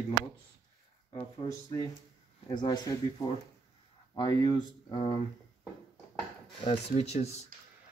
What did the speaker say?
Modes. Firstly, as I said before, I used switches.